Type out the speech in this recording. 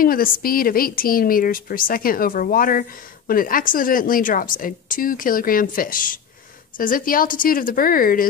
With a speed of 18 meters per second over water when it accidentally drops a 2 kilogram fish. It says if the altitude of the bird